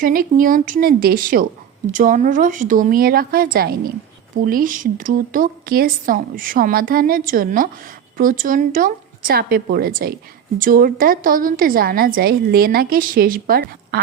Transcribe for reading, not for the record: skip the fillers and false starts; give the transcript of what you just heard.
প্রশাসনিক নিয়ন্ত্রণের দেশেও জনরোষ দমিয়ে রাখা যায়নি। পুলিশ দ্রুত কেস সমাধানের জন্য প্রচণ্ড চাপে পড়ে যায়। জোরদার তদন্তে জানা যায়, লেনাকে শেষবার।